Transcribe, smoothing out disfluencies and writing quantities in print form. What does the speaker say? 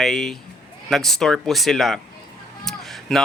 Nag-store po sila.